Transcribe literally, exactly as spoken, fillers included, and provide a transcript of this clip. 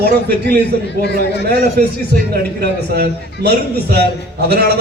உரம் ஃபெர்டிலைசர் போடுறாங்க, மேல பெஸ்டிசைட் அடிக்கிறாங்க சார், மருந்து சார். அதனால.